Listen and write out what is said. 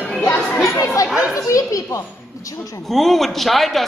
Yes, he's like, who's the wee people? The children. Who would chide us?